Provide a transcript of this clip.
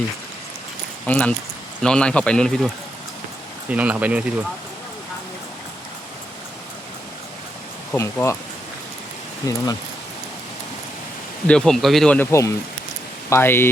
น้องนัน น้องนันเข้าไปนู่นพี่ทุน นี่น้องนันเข้าไปนู่นพี่ทุน ผมก็ นี่น้องนัน เดี๋ยวผมก็พี่ทุนเดี๋ยวผม ไป